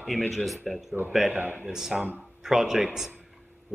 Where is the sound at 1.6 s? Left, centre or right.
Centre.